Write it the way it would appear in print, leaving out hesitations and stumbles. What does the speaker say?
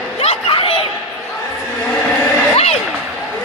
يا كريم.